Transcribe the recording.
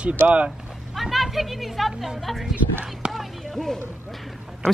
Bye. I'm not picking these up though. That's what you keep throwing to you. I'm